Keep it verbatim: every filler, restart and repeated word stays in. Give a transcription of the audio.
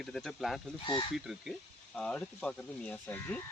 கிட்டத்தட்ட பிளான்ட் வந்து four feet இருக்குது. அடுத்து பார்க்குறது மியாசாகி.